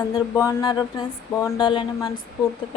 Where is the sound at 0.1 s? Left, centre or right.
Centre.